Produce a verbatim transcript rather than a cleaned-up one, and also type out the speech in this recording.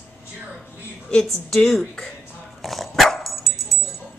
It's Duke.